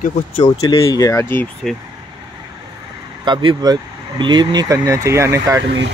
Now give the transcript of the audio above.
के कुछ चोचले ही है अजीब से। कभी बिलीव नहीं करना चाहिए अनअकैडमी।